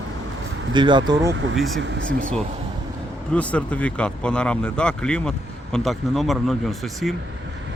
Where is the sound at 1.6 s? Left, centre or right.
Centre.